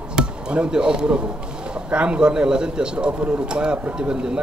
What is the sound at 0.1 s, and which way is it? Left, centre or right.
A man's voice, right.